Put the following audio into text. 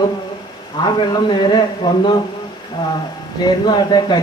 ആ വെള്ളം നേരെ വന്ന് ചേരുന്നതായിട്ട്.